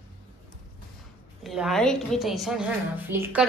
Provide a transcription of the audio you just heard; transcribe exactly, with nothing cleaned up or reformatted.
Light भी तो ऐसा है ना, फ्लिकर।